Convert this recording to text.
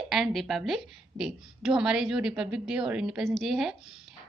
and Republic Day. जो हमारे जो रिपब्लिक डे और इंडिपेंडेंस डे है।